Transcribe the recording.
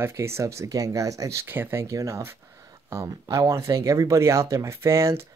5K subs again, guys. I just can't thank you enough. I want to thank everybody out there, my fans,